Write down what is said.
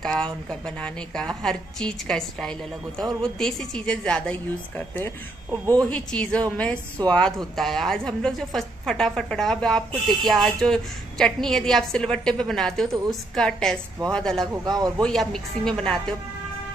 का, उनका बनाने का हर चीज़ का स्टाइल अलग होता है और वो देसी चीज़ें ज़्यादा यूज़ करते हैं और वो ही चीज़ों में स्वाद होता है। आज हम लोग जो फटाफट अब आपको देखिए, आज जो चटनी यदि आप सिलबट्टे पे बनाते हो तो उसका टेस्ट बहुत अलग होगा और वही आप मिक्सी में बनाते हो।